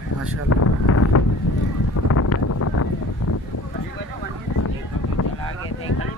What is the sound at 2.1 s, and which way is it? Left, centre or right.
Wind noise, left.